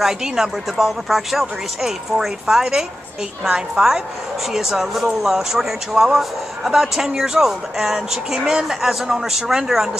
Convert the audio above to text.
ID number at the Baldwin Park Shelter is A4858895. She is a little short-haired Chihuahua, about 10 years old, and she came in as an owner surrender on